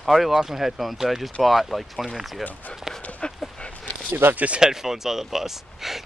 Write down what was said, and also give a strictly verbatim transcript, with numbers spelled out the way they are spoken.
I already lost my headphones that I just bought like twenty minutes ago. He left his headphones on the bus.